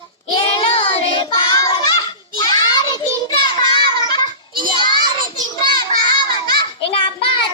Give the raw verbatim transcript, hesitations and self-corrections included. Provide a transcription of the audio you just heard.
ஏழோரு பாவக்கா, யாரு தின்ற பாவக்கா, யாரு தின்ற பாவக்கா? எங்க அப்பா.